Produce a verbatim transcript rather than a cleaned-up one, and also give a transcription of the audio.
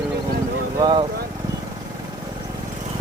Wow.